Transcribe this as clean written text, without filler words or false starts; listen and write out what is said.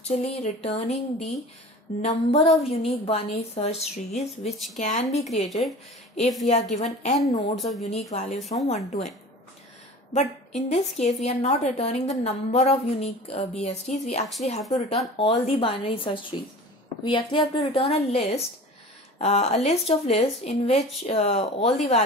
Actually returning the number of unique binary search trees which can be created if we are given n nodes of unique values from 1 to n. But in this case, we are not returning the number of unique BSTs. We actually have to return all the binary search trees. We actually have to return a list of lists in which all the